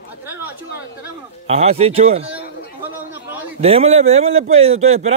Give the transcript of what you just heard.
Ajá, sí, Chugar. Démosle, pues, estoy esperando.